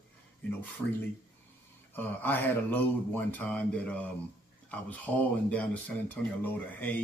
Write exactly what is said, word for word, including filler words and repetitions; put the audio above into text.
you know, freely. Uh, I had a load one time that um, I was hauling down to San Antonio, a load of hay.